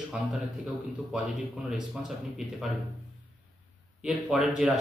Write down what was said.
সন্তানের থেকেও কিন্তু পজিটিভ কোনো রেসপন্স আপনি পেতে পারেন। এর পরের যে রাশি।